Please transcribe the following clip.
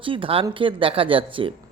ধান ক্ষেত দেখা যাচ্ছে।